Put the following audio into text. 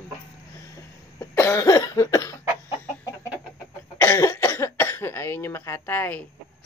Ayaw niyo makatay.